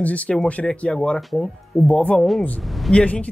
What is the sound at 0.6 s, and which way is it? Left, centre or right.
Speech, centre.